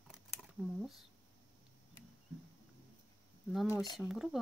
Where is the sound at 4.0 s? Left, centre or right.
Centre.